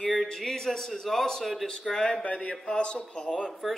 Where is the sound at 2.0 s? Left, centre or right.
Left.